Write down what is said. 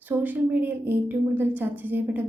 Social മീഡിയയിൽ ഏറ്റവും കൂടുതൽ ചർച്ച ചെയ്യപ്പെട്ട.